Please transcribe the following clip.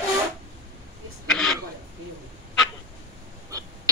Yes, I know what it feels.